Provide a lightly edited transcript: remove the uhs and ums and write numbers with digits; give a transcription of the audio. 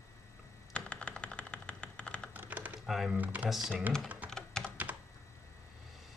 I'm guessing.